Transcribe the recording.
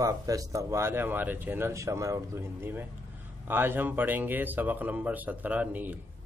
आपका इस्तकबाल है हमारे चैनल शमा उर्दू हिंदी में। आज हम पढ़ेंगे सबक नंबर 17 नील।